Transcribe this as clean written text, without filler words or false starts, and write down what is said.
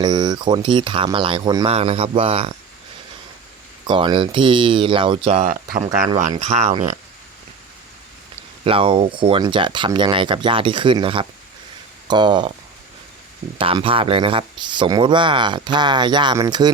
หรือคนที่ถามมาหลายคนมากนะครับว่า ก่อนที่เราจะทำการหว่านข้าวเนี่ย เราควรจะทำยังไงกับหญ้าที่ขึ้นนะครับ ก็ตามภาพเลยนะครับ สมมุติว่าถ้าหญ้ามันขึ้น